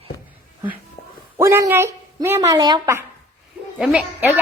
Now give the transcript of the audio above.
อุ้ยนั่นไง แม่มาแล้วปะ เดี๋ยวแม่เดี๋ยว